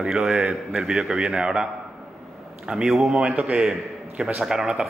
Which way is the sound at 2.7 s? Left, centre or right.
Centre.